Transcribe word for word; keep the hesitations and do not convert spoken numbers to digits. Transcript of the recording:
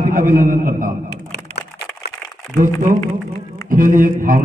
अभिनंदन करता हूँ। दोस्तों, खेल एक भावना।